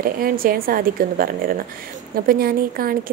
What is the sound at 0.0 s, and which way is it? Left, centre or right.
Speech, right.